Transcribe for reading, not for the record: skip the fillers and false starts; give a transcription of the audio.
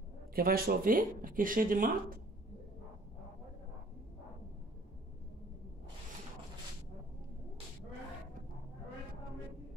Porque vai chover, aqui é cheio de mato.